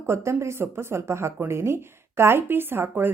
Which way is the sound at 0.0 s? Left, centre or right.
Right.